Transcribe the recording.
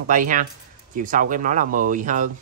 cm ha. Chiều sâu của em nói là 10 hơn.